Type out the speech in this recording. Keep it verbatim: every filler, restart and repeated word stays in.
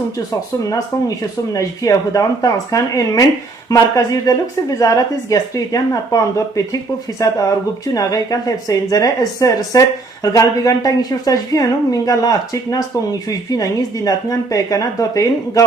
सुमचु सोक्सुम ना song issue सुम नजफी हुदान तांस खान इन मिन मरकजी दलुक से वजारत इस गैस्ट्रिटियन नतपान दोत पिथिक पु फिसाद और गुपचु नागे का लेपसे इंजरे एसर सेट रगाल बिगंटा निशु सजफियानु मिंगा लाख चिक ना सोंग इशु फी नंगिस दिनातंगन पेकना दोतेन।